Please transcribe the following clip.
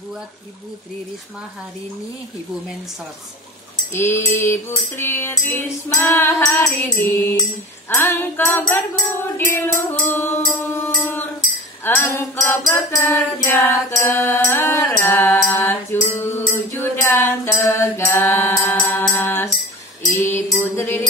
Buat Ibu Tri Rismaharini, Ibu Mensos. Ibu Tri Rismaharini, engkau berbudi luhur, engkau bekerja keras, jujur dan tegas. Ibu Tri.